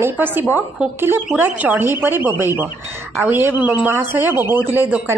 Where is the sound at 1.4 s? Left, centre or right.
Right.